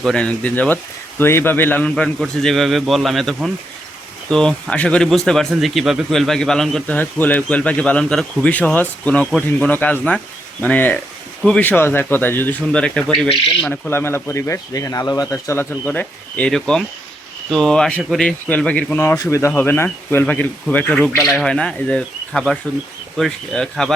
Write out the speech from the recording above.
করে অনেকদিন যাবৎ। তো এইভাবে লালন পালন করছি যেভাবে বললাম এতক্ষণ। তো আশা করি বুঝতে পারছেন যে কীভাবে কোয়েল পাখি পালন করতে হয়। কোয়েল পাখি পালন করা খুবই সহজ, কোনো কঠিন কোনো কাজ না, মানে খুবই সহজ এক কথায়। যদি সুন্দর একটা পরিবেশ দেন, মানে খোলামেলা পরিবেশ যেখানে আলো বাতাস চলাচল করে এইরকম, তো আশা করি কোয়েল পাখির কোনো অসুবিধা হবে না। কোয়েল পাখির খুব একটা রোগ বালাই হয় না। এই যে খাবার পরিষ্কার খাবার।